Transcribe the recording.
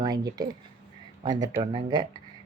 வாங்கிட்டு வந்துட்டோம் நாங்கள்.